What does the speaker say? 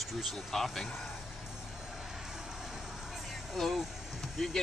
Streusel topping. Hello. You get.